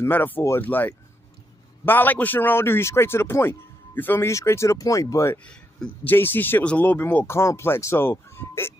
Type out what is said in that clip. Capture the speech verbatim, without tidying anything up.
Metaphors, like, but I like what Sharon do. He's straight to the point. You feel me? He's straight to the point. But J C shit was a little bit more complex. So it,